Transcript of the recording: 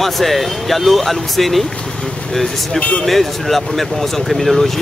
Moi, c'est Diallo Alouseni. Je suis diplômé, je suis de la première promotion criminologie.